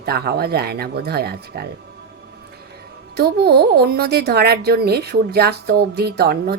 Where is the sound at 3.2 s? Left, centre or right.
Right.